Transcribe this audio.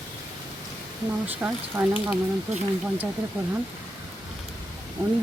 নমস্কার, 6 নং গঙ্গারামপুর গ্রাম পঞ্চায়েতের প্রধান উনি।